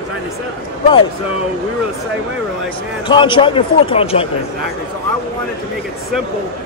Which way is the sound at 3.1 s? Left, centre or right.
Centre.